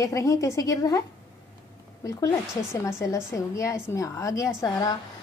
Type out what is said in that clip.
देख रही हैं कैसे गिर रहा है, बिल्कुल अच्छे से मसाला से हो गया, इसमें आ गया सारा।